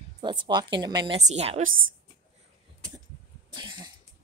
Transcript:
Let's walk into my messy house.